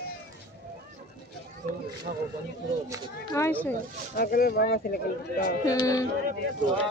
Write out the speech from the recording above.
Ay, sí. Ah, creo que vamos a hacerle.